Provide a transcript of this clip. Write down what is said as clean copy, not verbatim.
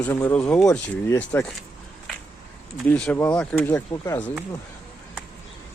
Дуже ми розговорчиві, є так більше балакають, як показують. Ну,